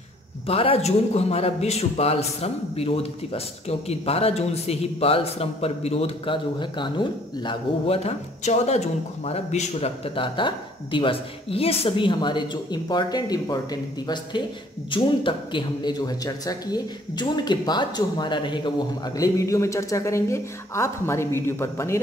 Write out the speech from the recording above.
12 जून को हमारा विश्व बाल श्रम विरोध दिवस, क्योंकि 12 जून से ही बाल श्रम पर विरोध का जो है कानून लागू हुआ था। 14 जून को हमारा विश्व रक्तदाता दिवस। ये सभी हमारे जो इम्पोर्टेंट दिवस थे जून तक के हमने जो है चर्चा किए। जून के बाद जो हमारा रहेगा वो हम अगले वीडियो में चर्चा करेंगे। आप हमारे वीडियो पर बने।